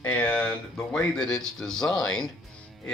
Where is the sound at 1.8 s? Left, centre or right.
Left.